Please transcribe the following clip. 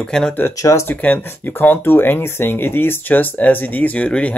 You cannot adjust, you can't do anything. It is just as it is. You really